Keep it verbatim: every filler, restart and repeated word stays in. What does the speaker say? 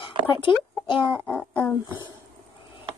Part two, uh, uh, um.